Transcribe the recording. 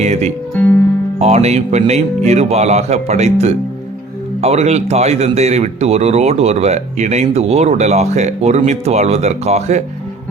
நியதி. ஆணையும் பெண்ணையும் இருபாலாக படைத்து அவர்கள் தாய் தந்தையரை விட்டு ஒருவரோடு ஒருவர் இணைந்து ஓருடலாக ஒருமித்து வாழ்வதற்காக.